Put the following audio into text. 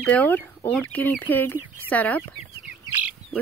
Build old guinea pig setup.